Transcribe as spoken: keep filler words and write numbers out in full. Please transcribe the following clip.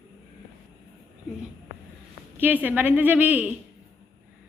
কি হয়েছে, বারান্দা যাবি?